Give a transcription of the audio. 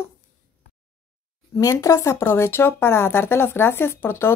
Mientras aprovecho para darte las gracias por todo.